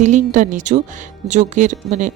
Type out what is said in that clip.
সিলিংটা নিচু, যজ্ঞের মানে।